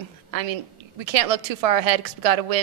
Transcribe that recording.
I mean, we can't look too far ahead because we got to win.